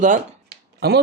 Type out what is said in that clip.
Ama.